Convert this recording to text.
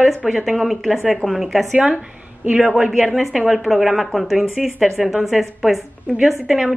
Pues yo tengo mi clase de comunicación y luego el viernes tengo el programa con Twin Sisters. Entonces, pues yo sí tenía